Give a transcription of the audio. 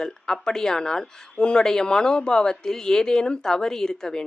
அப்படியானால் உன்னுடைய மனோபாவத்தில் ஏதேனும் தவறு இருக்க வேண்டும்.